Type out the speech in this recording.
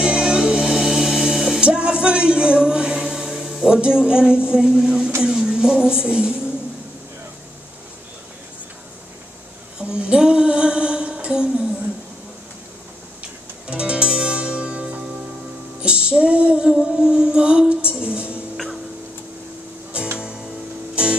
You, or die for you, or do anything anymore for you. I'm not gonna shed one more tear.